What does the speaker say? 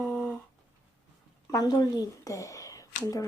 만돌린인데, 만돌린.